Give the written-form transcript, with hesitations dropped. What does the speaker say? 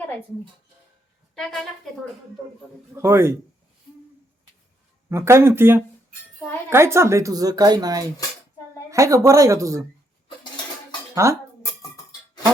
करायचं मग टाकायला लागते थोडं थोडं थोडं थोडं थोडं. होय, मग काय म्हणतीय? काय नाही. काय चाललंय तुझं? काय नाही? चाललंय. हाय का बरं आहे का तुझं? हा.